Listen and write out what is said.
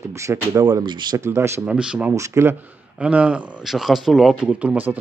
بالشكل ده ولا مش بالشكل ده، عشان ما اعملش معاه مشكلة. أنا شخصت له العطل، قلت له مساطر.